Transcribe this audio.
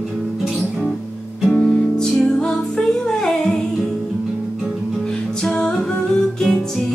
中央 Freeway 超不吉。